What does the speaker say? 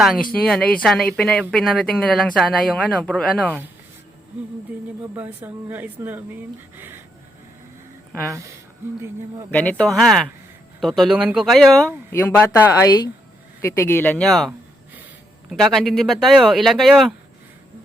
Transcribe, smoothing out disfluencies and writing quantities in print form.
Tangis niyo yan. Eh, sana pinarating nila lang sana yung ano, ano. Hindi niya mabasa ang nais namin. Ha? Hindi niya mabasa. Ganito ha. Tutulungan ko kayo. Yung bata ay titigilan nyo. Nagkakaintindi ba tayo? Ilan kayo?